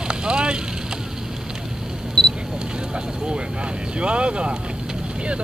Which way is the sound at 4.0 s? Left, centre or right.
Right.